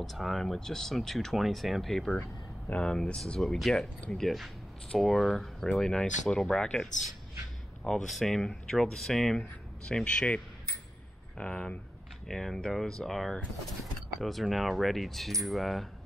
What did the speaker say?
Time with just some 220 sandpaper. This is what we get. We get four really nice little brackets, all the same, drilled the same shape, and those are now ready to